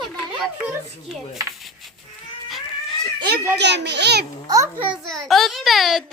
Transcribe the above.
Yapıyoruz ki. İp gemi ip. O kızın.